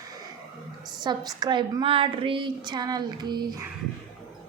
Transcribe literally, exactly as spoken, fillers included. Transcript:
Subscribe ಮಾಡಿರಿ ಚಾನಲ್ಗೆ.